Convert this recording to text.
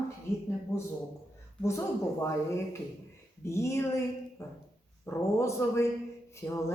Квітне бузок. Бузок буває який? Білий, розовий, фіолетовий.